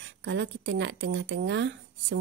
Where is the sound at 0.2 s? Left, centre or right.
Right.